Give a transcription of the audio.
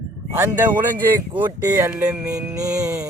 அந்த உளிஞ்சி கூட்டி அள்ளு மின்னி.